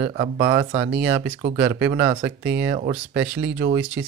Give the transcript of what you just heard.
अब बआसानी आप इसको घर पे बना सकते हैं। और स्पेशली जो इस चीज़।